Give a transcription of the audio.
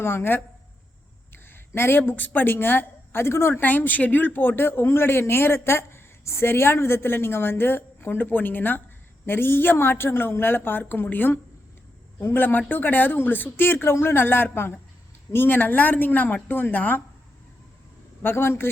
வாங்க, நிறைய புக்ஸ் படிங்க. அதுக்குன்னு ஒரு டைம் ஷெட்யூல் போட்டு உங்களுடைய நேரத்தை சரியான விதத்தில் நீங்கள் வந்து கொண்டு போனீங்கன்னா நிறைய மாற்றங்களை உங்களால் பார்க்க முடியும். உங்களை மட்டும் கிடையாது, உங்களை சுற்றி இருக்கிறவங்களும் நல்லா இருப்பாங்க. நீங்கள் நல்லா இருந்தீங்கன்னா மட்டும்தான் பகவான்.